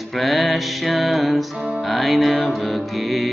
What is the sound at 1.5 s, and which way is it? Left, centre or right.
Music, centre.